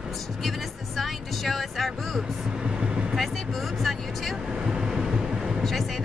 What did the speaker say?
She's giving us the sign to show us our boobs. Can I say boobs on YouTube? Should I say